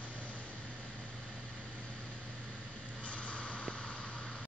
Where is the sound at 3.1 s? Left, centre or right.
Left.